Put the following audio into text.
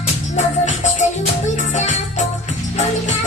Новорічне любить свято. Вони.